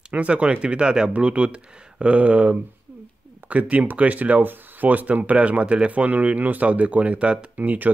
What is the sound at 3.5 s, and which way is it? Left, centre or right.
Speech, right.